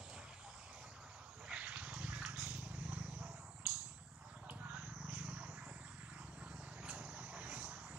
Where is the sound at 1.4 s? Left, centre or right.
Right.